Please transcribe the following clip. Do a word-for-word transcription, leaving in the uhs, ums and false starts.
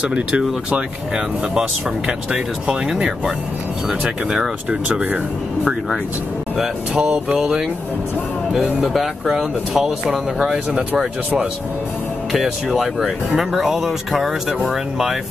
seventy-two looks like, and the bus from Kent State is pulling in the airport. So they're taking the aero students over here. Friggin' right. That tall building in the background, the tallest one on the horizon, that's where I just was. K S U Library. Remember all those cars that were in my